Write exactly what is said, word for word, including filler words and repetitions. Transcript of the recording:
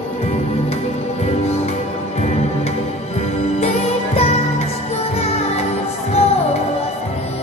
Ty ptáčko náruč svou.